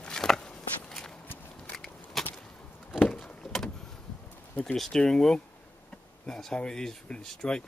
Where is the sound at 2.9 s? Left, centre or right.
Centre.